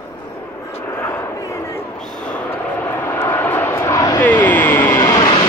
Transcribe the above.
Hey.